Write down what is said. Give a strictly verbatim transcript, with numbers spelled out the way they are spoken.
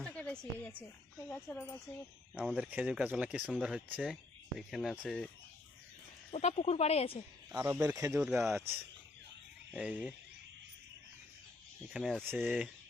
কেটেছি এই গাছে, এই গাছের ও গাছে। আমাদের খেজুর গাছগুলো কি সুন্দর হচ্ছে। এখানে আছে ওটা পুকুর পাড়ে আছে। আরবের খেজুর গাছ, এই যে এখানে আছে।